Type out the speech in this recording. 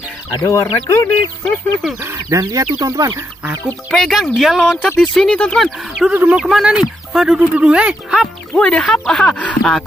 Ada warna kuning. Dan lihat tuh teman-teman, aku pegang dia loncat di sini teman-teman. Duh, duh, duh, mau kemana nih? Waduh, duh, duh, duh, hap, woi deh, hap. Aku